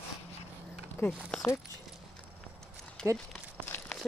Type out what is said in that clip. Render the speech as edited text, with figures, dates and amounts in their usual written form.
Okay, search. Good.